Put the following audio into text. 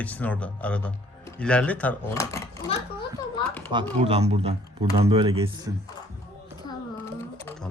Geçsin oradan aradan. İlerle oğlum. Bak orada bak. Bak buradan buradan. Buradan böyle geçsin. Tamam.